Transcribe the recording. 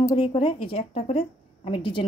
করে এই যে একটা করে আমি ডিজাইন।